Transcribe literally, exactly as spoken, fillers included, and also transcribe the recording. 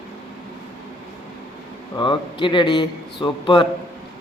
Okay daddy, super.